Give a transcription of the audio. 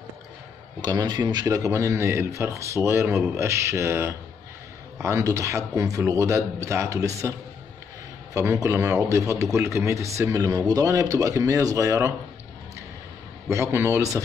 وكمان في مشكلة كمان ان الفرخ الصغير ما بيبقاش عنده تحكم في الغدد بتاعته لسه، فممكن لما يعض يفضي كل كمية السم اللي موجودة. طبعا هي بتبقى كمية صغيرة بحكم ان هو لسه.